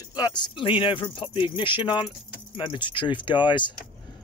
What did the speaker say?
Let's lean over and pop the ignition on. Moment of truth, guys.